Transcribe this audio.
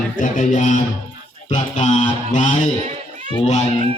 จักรยานประกาศไว้วัน